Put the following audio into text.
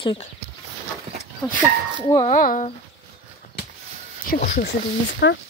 Cyk. Ła. Siup, siup, siup.